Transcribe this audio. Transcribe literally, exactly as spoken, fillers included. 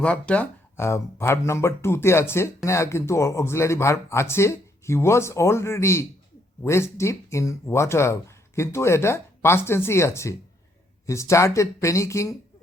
ভার্বটা verb number টুতে আছে এখানে আর কিন্তু অক্সিলারি ভার্ব আছে। He was already waist deep in water, কিন্তু এটা পাস্ট টেন্সেই আছে। He started panicking.